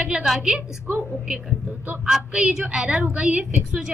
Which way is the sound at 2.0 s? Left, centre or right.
Centre.